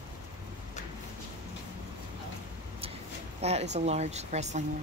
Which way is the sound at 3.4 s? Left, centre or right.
Centre.